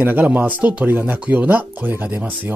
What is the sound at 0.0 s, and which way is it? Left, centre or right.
Speech, right.